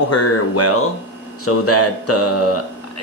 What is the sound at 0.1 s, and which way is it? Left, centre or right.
Speech, left.